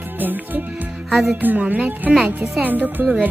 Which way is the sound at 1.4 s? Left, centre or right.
Right.